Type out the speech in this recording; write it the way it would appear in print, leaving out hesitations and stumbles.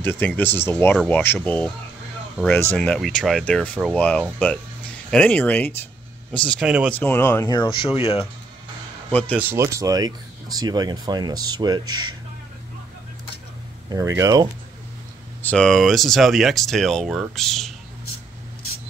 To think this is the water washable resin that we tried there for a while. But at any rate, this is kind of what's going on here. I'll show you what this looks like. Let's see if I can find the switch. There we go. So this is how the Xtail works.